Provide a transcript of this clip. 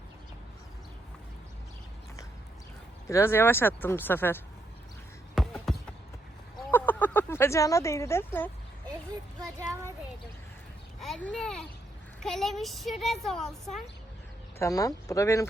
Biraz yavaş attım bu sefer. Bacağına değdi Defne. Evet, bacağıma değdim. Anne, kalemi şurası olsa. Tamam. Bura benim.